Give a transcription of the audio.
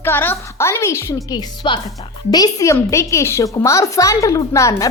ನಮಸ್ಕಾರ, ಅನ್ವೇಷಣೆಗೆ ಸ್ವಾಗತ. DCM DK Shivakumar ಸ್ಯಾಂಡಲ್ವುಡ್ನ.